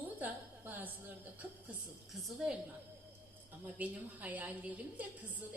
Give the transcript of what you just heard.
Da bazıları da kıpkızıl, kızıl elma. Ama benim hayallerim de kızıl.